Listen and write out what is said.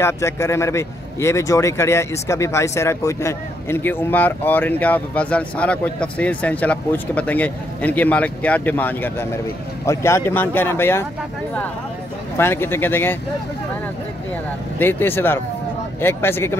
आप चेक कर रहे हैं मेरे भाई, ये भी जोड़ी खड़ी है, इसका भी भाई से पूछते हैं इनकी उम्र और इनका वज़न सारा कुछ तफसील से इंशाल्लाह पूछ के बताएंगे इनकी मालिक क्या डिमांड करता है मेरे भाई। और क्या डिमांड कर रहे हैं भैया? फाइनल कितने के देंगे? 30-30 हज़ार। एक पैसे की।